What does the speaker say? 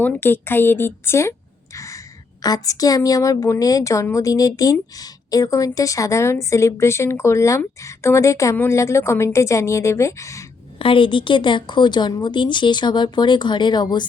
বোন কেক খাইয়ে দিচ্ছে। আজকে আমি আমার বোনের জন্মদিনের দিন এরকম একটা সাধারণ সেলিব্রেশন করলাম। তোমাদের কেমন লাগলো কমেন্টে জানিয়ে দেবে। আর এদিকে দেখো, জন্মদিন শেষ হবার পরে ঘরের অবস্থা।